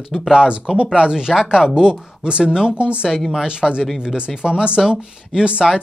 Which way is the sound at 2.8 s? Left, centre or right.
Right.